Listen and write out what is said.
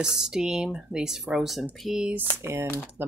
Steam these frozen peas in the